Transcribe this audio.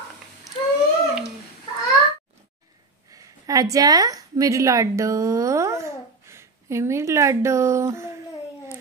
आजा मेरी लाडो, ए मेरी लाडो।